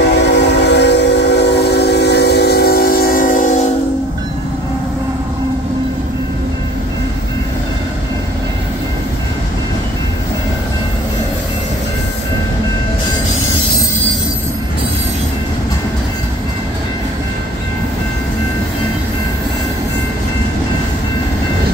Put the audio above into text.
(no speech)